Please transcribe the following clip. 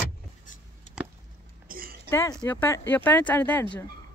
There, your parents are there, June.